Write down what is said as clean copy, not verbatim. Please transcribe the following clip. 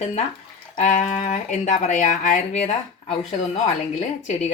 എന്താ പറയുക, ആയുർവേദ ഔഷധമെന്നോ അല്ലെങ്കിൽ ചെടികൾ.